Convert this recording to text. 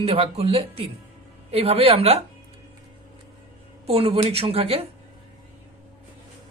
দিয়ে ভাগ করলে 3। এইভাবেই আমরা পৌনঃপুনিক সংখ্যাকে।